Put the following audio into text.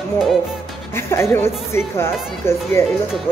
More of, I don't want to say class because yeah, a lot of